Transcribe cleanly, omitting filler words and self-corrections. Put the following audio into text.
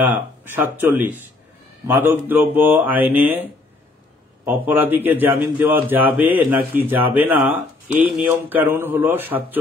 47, মাদকদ্রব্য আইনে অপরাধীকে জামিন দেওয়া যাবে নাকি যাবে না, এই নিয়ম কানুন হলো 47।